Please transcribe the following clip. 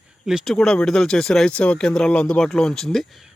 List కూడా విడుదల చేసి రైతు సేవా కేంద్రాల్లో అందుబాటులో ఉంచింది.